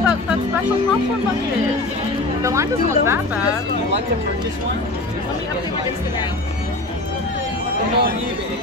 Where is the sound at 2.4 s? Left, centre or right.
Centre.